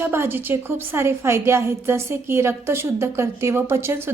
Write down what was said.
या भाजीचे खूप सारे फायदे आहेत, जसे की रक्त शुद्ध करते व पचन.